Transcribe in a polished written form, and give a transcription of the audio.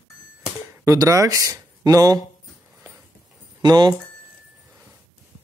Rudraksh, no, no.